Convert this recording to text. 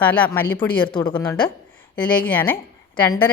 മല്ലിപ്പൊടി ചേർത്ത് കൊടുക്കുന്നുണ്ട്. ഇതിലേക്ക് ഞാൻ 2.5